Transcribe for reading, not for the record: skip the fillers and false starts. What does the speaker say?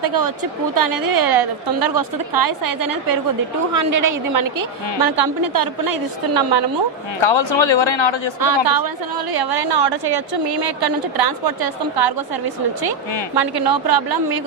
వచ్చి పూత అనేది తొందరగా వస్తుంది, కాయ సైజ్ అనేది పెరుగుద్ది. 200 ఇది మనకి మన కంపెనీ తరపున ఇది ఇస్తున్నాం మనము. కావాల్సిన వాళ్ళు ఎవరైనా ఆర్డర్ చేసుకుంటే? కావాల్సిన వాళ్ళు ఎవరైనా ఆర్డర్ చేయొచ్చు. మేమే ఇక్కడ నుంచి ట్రాన్స్పోర్ట్ చేస్తాం కార్గో సర్వీస్ నుంచి. మనకి నో ప్రాబ్లం. మీకు.